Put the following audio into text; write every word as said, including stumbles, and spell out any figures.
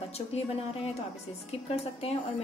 बच्चों के लिए बना रहे हैं तो आप इसे स्किप कर सकते हैं। और मैं।